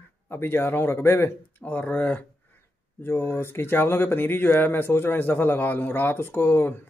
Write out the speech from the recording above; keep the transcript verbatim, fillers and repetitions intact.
अभी जा रहा हूँ रकबे पे और जो उसकी चावलों की पनीरी जो है मैं सोच रहा हूँ इस दफ़ा लगा लूँ। रात उसको।